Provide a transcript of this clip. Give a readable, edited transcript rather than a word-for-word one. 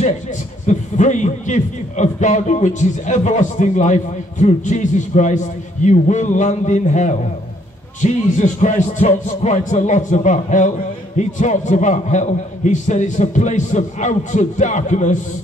Reject the free gift of God, which is everlasting life through Jesus Christ, you will land in hell. Jesus Christ talks quite a lot about hell. He talked about hell. He said it's a place of outer darkness.